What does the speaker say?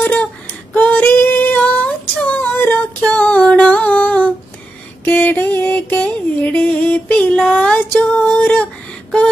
କରିଅଛ ରକ୍ଷଣ, କେଡ଼େ କେଡ଼େ ପିଲା ଚୋର।